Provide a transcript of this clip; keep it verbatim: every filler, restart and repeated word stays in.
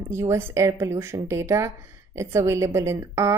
U S air pollution data. It's available in R.